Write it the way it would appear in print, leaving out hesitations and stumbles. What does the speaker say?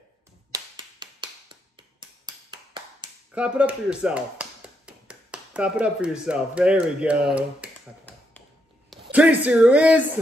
Clap it up for yourself. Clap it up for yourself. There we go. Tracy Ruiz.